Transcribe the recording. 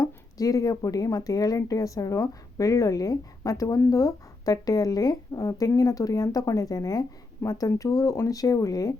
ಜೀರಿಗೆ ಪುಡಿ ಮತ್ತು 7-8 ಎಸಳು ಬೆಳ್ಳುಳ್ಳಿ ಮತ್ತು ಒಂದು ತಟ್ಟೆಯಲ್ಲಿ ತೆಂಗಿನ ತುರಿಯನ್ನು ತಗೊಂಡಿದ್ದೇನೆ, ಮತ್ತೊಂಚೂರು ಹುಣಸೆ ಹುಳಿ.